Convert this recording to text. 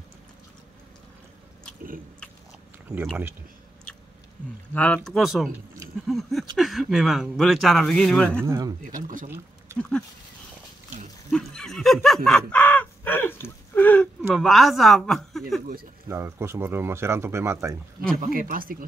Dia manis nih. Lalat kosong. Memang boleh cara begini, boleh. Iya kan kosong. Bawa asap. Iya, bagus. Lalat kosong baru masih rantong pe mata ini. Bisa pakai plastik.